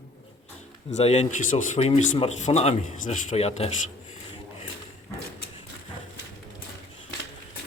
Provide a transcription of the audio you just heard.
Zajęci są swoimi smartfonami, zresztą ja też.